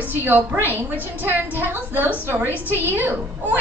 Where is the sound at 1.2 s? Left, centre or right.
Right.